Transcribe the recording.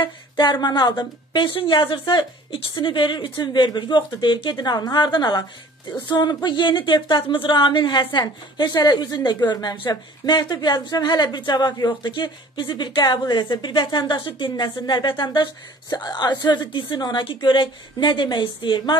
Dərman aldım. 5-in yazırsa ikisini verir, üçünü vermir. Yoxdur deyir, gedin alın. Hardan alaq? Sonra bu yeni deputatımız Ramin Həsən, heç hələ üzünü də görməmişəm. Məktub yazmışam, hələ bir cavab yoxdur ki, bizi bir qəbul eləsin, bir vətəndaşı dinləsinlər, vətəndaş sözü desin ona ki, görək nə demək istəyir.